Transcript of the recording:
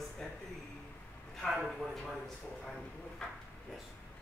At the time when you wanted the money was full-time employee? Yes.